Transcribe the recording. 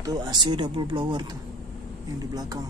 Tuh AC double blower tuh yang di belakang.